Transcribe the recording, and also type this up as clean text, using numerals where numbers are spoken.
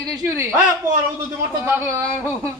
রে শুরি। হ্যাঁ, বল, ও তো মারতা।